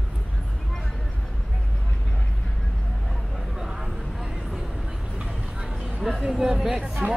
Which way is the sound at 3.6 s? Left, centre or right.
Centre.